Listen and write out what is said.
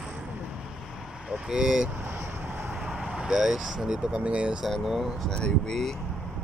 Okay. Guys, nandito kami ngayon sa highway.